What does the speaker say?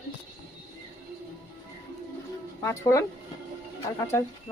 পাঁচ ফোড়ন আর কাঁচা।